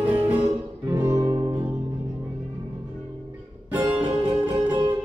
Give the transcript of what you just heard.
(no speech)